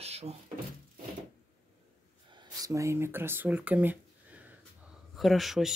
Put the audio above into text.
Хорошо. С моими красульками хорошо.